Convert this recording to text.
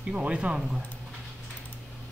이건 어디서 나오는 거야?